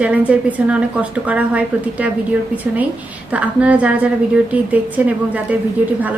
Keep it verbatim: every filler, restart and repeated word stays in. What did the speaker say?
চ্যালেঞ্জের পিছনে অনেক কষ্ট করা হয় প্রতিটা ভিডিওর পিছনেই। তো আপনারা যারা যারা ভিডিওটি দেখছেন এবং যাদের ভিডিওটি ভালো